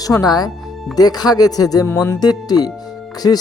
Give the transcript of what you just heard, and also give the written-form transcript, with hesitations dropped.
গবেষণায় দেখা গেছে যে মন্দিরটি।